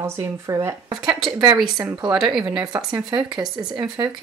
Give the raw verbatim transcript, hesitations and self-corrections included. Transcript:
I'll zoom through it. I've kept it very simple. I don't even know if that's in focus. Is it in focus?